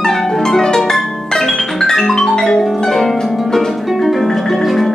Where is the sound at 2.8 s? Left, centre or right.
Centre.